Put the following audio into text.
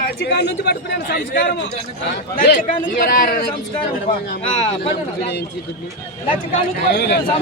లచ్చికాడ నుంచి పట్టుకునే సంస్కారము, లచ్చికాడ నుంచి పట్టుకునే సంస్కారం, లచ్చికాడ నుంచి పట్టుకునే.